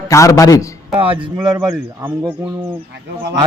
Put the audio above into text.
কার বাড়ির? আজিজ মোল্লার বাড়ি। আমগো কোনো।